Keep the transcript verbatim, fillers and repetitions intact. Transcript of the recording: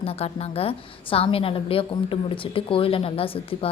காட்டினாங்க. சாமியை நல்லபடியாக கும்பிட்டு முடிச்சுட்டு கோயிலை நல்லா சுற்றி.